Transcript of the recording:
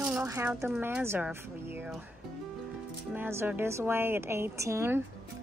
Don't know how to measure for you. Measure this way at 18.